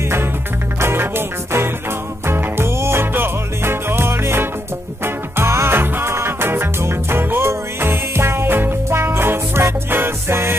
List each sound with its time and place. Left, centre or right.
0.7 s music: right